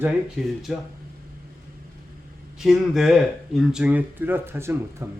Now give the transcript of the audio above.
굉장히 길죠. 긴데 인중이 뚜렷하지 못합니다.